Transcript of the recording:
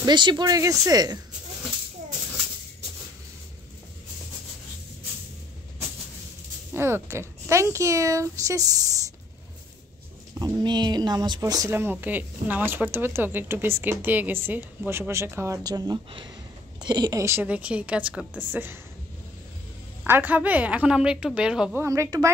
বেশি পড়ে গেছে। ওকে, thank you. শেষ। আমি নামাজ পড়ছিলাম, ওকে নামাজ পড়তে পড়তে ওকে একটু বিস্কিট দিয়ে গেছি বসে বসে খাওয়ার জন্য। এসে দেখি এই কাজ করতেছে। আর খাবে? এখন আমরা একটু বের হব, আমরা একটু।